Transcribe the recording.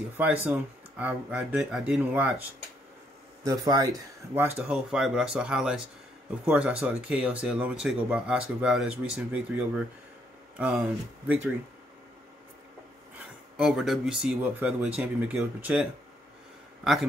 Fights him. I didn't watch the fight, watch the whole fight, but I saw highlights. Of course, I saw the KO said Lomachenko about Oscar Valdez's recent victory over WBC World Featherweight Champion Miguel Berchelt. I can